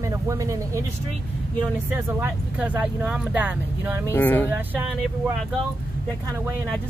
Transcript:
Of women in the industry, you know, and it says a lot because I'm a diamond, you know what I mean? So I shine everywhere I go, that kind of way, and I just